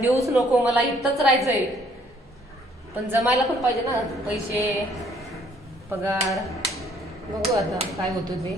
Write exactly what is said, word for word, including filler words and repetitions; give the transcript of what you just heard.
देऊच नको, मला इथंच राहायचंय. पण जमायला पण पाहिजे ना पैसे, पगार. बघू आता काय होतं ते.